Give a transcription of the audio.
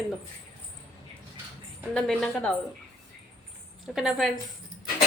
తిందాం. అన్నం తిన్నాక తాగుదాం. ఓకేనా ఫ్రెండ్స్?